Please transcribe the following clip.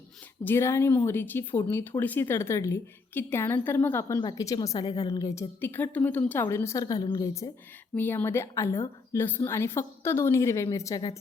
जिरा आणि मोहरीची फोडणी थोडीशी तडतडली की त्यानंतर मग आपण बाकीचे मसाले घालून घ्यायचे. तिखट तुम्ही तुमच्या आवडीनुसार घालून घ्यायचे. मी यामध्ये आलं, लसूण आणि फक्त 2 हिरव्या मिरच्या घातल्या.